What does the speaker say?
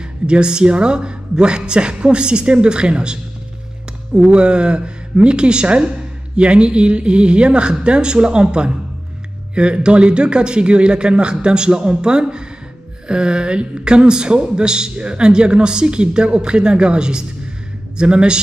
ديال السيارة بواحد التحكم في ال système de freinage. وملي كيشعل يعني هي ما خدامش ولا en panne. Dans les deux cas de figure، الا كان ما خدامش لا en panne، كنصحوا باش un diagnostic يدار auprès d'un garagiste زعما ماشي.